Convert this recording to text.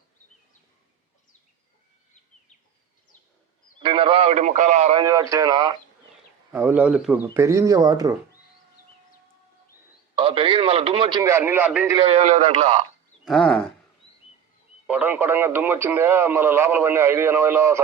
1.5 1.75 ఆ రేంజ్ వచ్చిందా? అవును అవును, పెరిగింది వాటరు. పెరిగింది, మళ్ళీ దుమ్ము వచ్చింది. ఆ నీళ్ళు అర్ధించలేవు, ఏం లేవు దాంట్లో. కొటం కొటంగా దుమ్ము వచ్చింది. మళ్ళీ లోపల పడి 5.80లో.